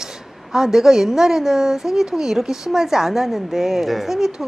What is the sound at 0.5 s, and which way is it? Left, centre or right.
Speech, centre.